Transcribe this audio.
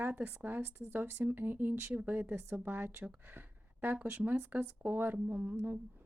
Скласти зовсім інші види собачок. Також миска з кормом. Ну,